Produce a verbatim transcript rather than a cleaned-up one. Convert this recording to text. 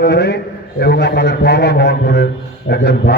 এবং আপনাদের পবা মোহনপুরের একজন।